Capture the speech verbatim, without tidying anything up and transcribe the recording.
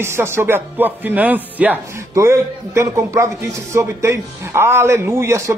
Sobre a tua finança. Estou eu tentando com providência sobre tem, aleluia, sobre